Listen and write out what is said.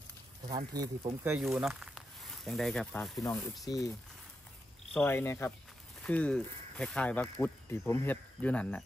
สถานที่ที่ผมเคยอยู่เนาะ จั่งใดก็ฝากพี่น้อง FC ซอยเนี่ยครับ คือคล้ายๆ ว่ากุฏิที่ผมเฮ็ดอยู่นั่นน่ะ